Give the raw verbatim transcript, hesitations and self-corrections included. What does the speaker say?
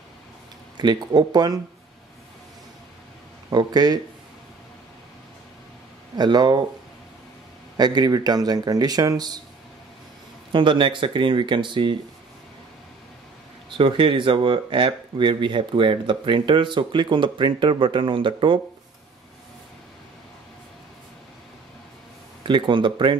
Click open. Okay. Allow. Agree with terms and conditions. On the next screen we can see, so here is our app where we have to add the printer. So click on the printer button on the top, click on the print.